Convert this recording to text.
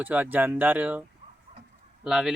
છો આ જાનદાર લાવેલી.